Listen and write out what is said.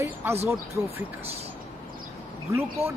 Azotrophicus.